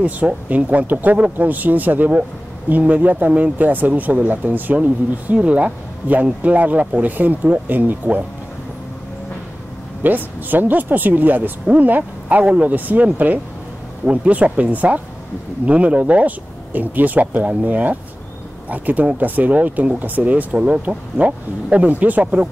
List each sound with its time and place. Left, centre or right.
0.3 s speech: right
10.0 s speech: right